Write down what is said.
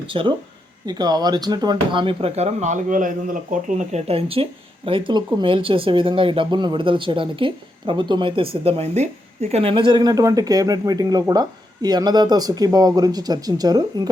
ఇచ్చారు. ఇక వారు ఇచ్చినటువంటి హామీ ప్రకారం 4,500 కోట్లను కేటాయించి రైతులకు మేలు చేసే విధంగా ఈ డబ్బులను విడుదల చేయడానికి ప్రభుత్వం అయితే సిద్ధమైంది. ఇక నిన్న జరిగినటువంటి కేబినెట్ మీటింగ్లో కూడా ఈ అన్నదాత సుఖీభవ గురించి చర్చించారు. ఇంకా.